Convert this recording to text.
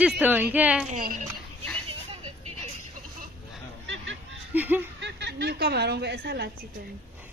Tong khe. Newcomer rong be sa lachi tong.